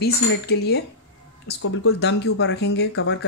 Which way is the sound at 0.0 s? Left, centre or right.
Left.